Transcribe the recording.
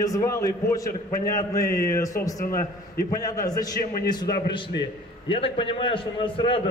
Звал, и почерк понятный, собственно, и понятно, зачем они сюда пришли. Я так понимаю, что Нацрада.